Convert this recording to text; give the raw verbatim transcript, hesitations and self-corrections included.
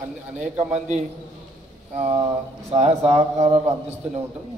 అనేక మంది సహాయ సహకారాలు అందిస్తూనే ఉంటారు.